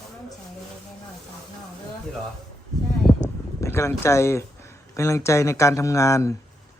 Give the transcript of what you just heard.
กำลังใจเล็กๆน้อยๆจากน้องเด้อ นี่เหรอ ใช่ เป็นกำลังใจ เป็นกำลังใจในการทำงาน